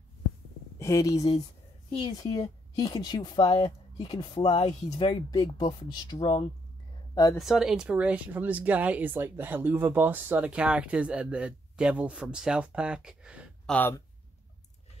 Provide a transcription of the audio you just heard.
Hades is. He is here. He can shoot fire. He can fly. He's very big, buff, and strong. The sort of inspiration from this guy is like the Helluva Boss sort of characters and the devil from South Park.